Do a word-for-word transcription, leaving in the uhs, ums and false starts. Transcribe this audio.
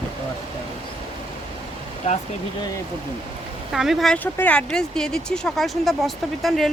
তো আজকের ভিডিও এই পর্যন্ত। তো আমি ভাইয়ের শপের অ্যাড্রেস দিয়ে দিচ্ছি, সকাল সন্ধ্যা বস্ত্রবিতান রেল।